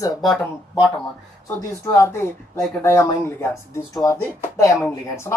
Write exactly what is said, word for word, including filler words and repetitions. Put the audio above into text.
Bottom bottom one. So these two are the like diamine ligands. These two are the diamine ligands. Now.